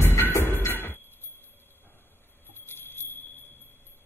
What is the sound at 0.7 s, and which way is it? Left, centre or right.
Glass, left.